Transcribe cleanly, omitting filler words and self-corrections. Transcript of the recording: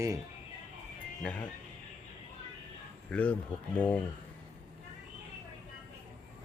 นี่ นะฮะ เริ่ม6 โมง